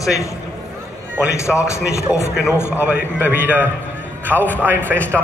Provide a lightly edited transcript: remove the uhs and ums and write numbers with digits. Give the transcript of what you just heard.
Und ich sage es nicht oft genug, aber immer wieder, kauft ein Fest.